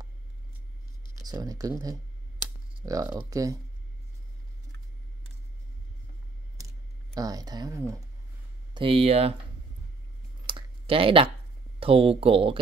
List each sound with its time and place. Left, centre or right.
1.2 s speech: centre
7.2 s speech: centre
10.4 s a sound: right
11.8 s speech: right